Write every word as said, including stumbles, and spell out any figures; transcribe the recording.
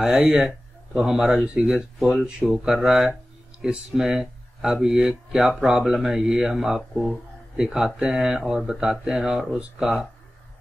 आया ही है, तो हमारा जो serial full show कर रहा है। इसमें अब ये क्या प्रॉब्लम है ये हम आपको दिखाते हैं और बताते हैं और उसका।